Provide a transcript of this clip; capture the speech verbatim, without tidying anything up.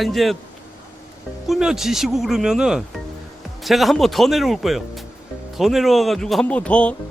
이제 꾸며지시고 그러면은 제가 한번 더 내려올 거예요. 더 내려와 가지고 한번 더.